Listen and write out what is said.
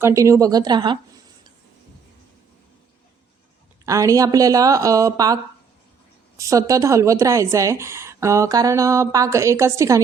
Continue बघत राहा. आणि आपल्याला पाक सतत हलवत राहायचा आहे, कारण पाक एकाच ठिकाणी.